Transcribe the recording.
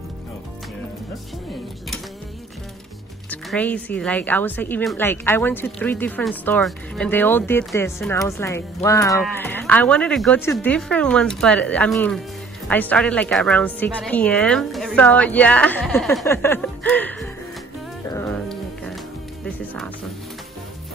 Oh, yeah, that's funny. It's crazy. Like I was like, even like I went to 3 different stores and they all did this, and I was like, wow. Yeah. I wanted to go to different ones, but I mean, I started like around 6 p.m. So yeah. Oh my God, this is awesome.